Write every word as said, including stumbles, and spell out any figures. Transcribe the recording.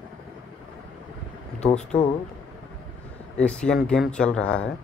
दोस्तों, Asian game चल रहा है।